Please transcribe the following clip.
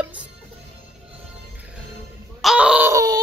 Oh!